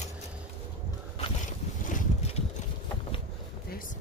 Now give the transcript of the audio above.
This.